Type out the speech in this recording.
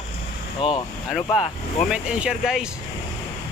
Oh, ano pa? Comment and share, guys.